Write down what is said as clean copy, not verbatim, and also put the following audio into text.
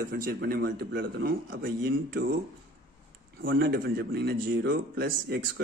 Differentiate பண்ணி multiple எழுதணும். அப்போ இன்டூ ஒன்னை டிஃபரன்ஷியேட் பண்ணிங்கன்னா 0 ப்ளஸ் எக்ஸ்.